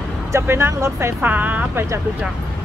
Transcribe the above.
จะไปนั่งรถไฟฟ้าไปจตุจักร